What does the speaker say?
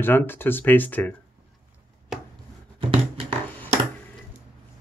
Toothpaste.